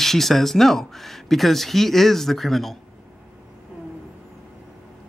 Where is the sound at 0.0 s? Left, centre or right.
Centre.